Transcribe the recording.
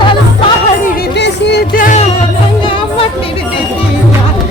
পাহাড়ের দেশে যা, রাঙা মাটির দেশে যা।